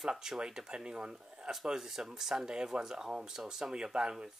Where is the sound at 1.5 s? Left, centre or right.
Centre.